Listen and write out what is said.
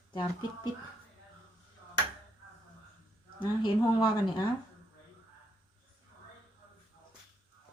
จามปิดปิด นะ เห็นฮุ่งว่าบัดนี้ เอ้า